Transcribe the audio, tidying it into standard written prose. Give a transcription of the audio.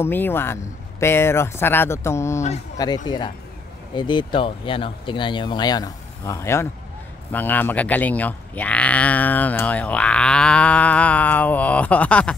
Umiwan. Pero sarado tong karetera. Eh dito, yan oh, tignan niyo yung mga yan oh. Oh, ayun. Mga magagaling oh. Yan. Oh, wow. Oh.